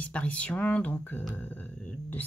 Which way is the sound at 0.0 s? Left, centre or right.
Centre.